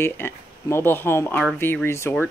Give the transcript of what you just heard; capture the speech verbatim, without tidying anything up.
Mobile Home R V Resort.